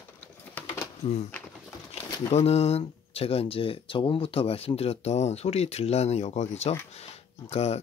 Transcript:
이거는 제가 이제 저번부터 말씀드렸던 소리 들나는 여과기죠. 그러니까.